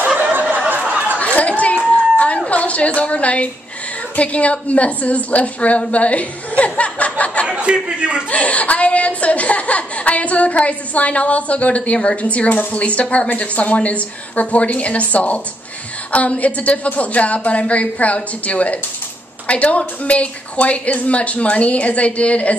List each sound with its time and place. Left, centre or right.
0.3 s a sound: right
0.8 s chatter: right
1.2 s chatter: left
2.1 s a sound: left
2.5 s a woman's voice: left
7.4 s speech: right
8.3 s a woman's voice: left